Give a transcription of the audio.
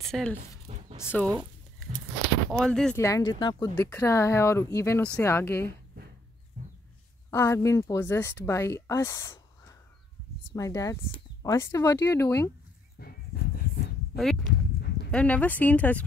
Self. So all this land जितना आपको दिख रहा है और even उससे आगे are been possessed by us. It's my dad's. Oyster, what are you doing? I've never seen such.